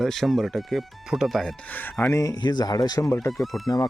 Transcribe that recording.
100% फुटत आहेत आणि ही झाडं 100% फुटण्यामागचं.